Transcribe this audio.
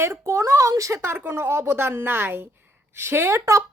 কোনো অংশে তার কোনো অবদান নাই। সে টপ।